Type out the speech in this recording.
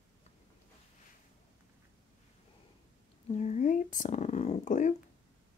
All right, some glue.